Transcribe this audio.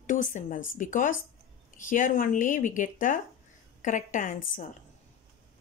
Two symbols, because here only we get the correct answer.